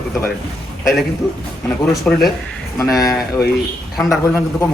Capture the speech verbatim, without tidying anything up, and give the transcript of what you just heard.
করতে পারেন, তাইলে কিন্তু মানে গরুর শরীরে মানে ওই ঠান্ডার পরিমাণ কিন্তু কম।